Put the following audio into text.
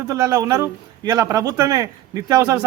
ఉన్నారు. ఇలా ప్రభుత్వమే నిత్యావసర.